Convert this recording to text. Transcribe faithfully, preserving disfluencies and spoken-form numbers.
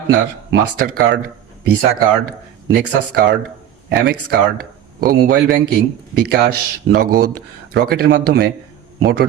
আপনার master card, Visa card, Nexus card, Amex card ও mobile banking, বিকাশ, নগদ, রকেটের মাধ্যমে মোটর।